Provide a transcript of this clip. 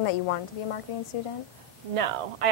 That you wanted to be a marketing student? No.